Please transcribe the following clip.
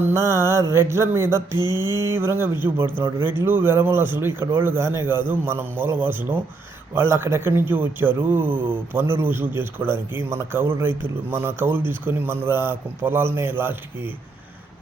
అన్న రెడ్ల మీద తీవ్రంగా విరుచుకుపడుతున్నాడు. రెడ్లు వెలమలు అసలు ఇక్కడ వాళ్ళు కానే కాదు, మనం మూలవాసులం. వాళ్ళు అక్కడెక్కడి నుంచి వచ్చారు పన్నులు వసూలు చేసుకోవడానికి. మన కౌలు రైతులు మన కౌలు తీసుకొని మన పొలాలనే లాస్ట్కి.